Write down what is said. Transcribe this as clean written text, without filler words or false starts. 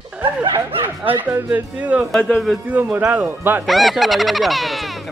Hasta el vestido morado. Va, te vas a echar la ya. Pero siento que